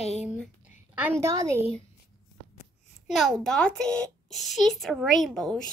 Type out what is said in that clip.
Name? I'm Dottie. No, Dottie, she's a rainbow.